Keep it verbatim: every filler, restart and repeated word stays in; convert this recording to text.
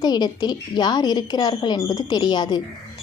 இடத்தில் யார் இருக்கிறார்களென்பது தெரியாது.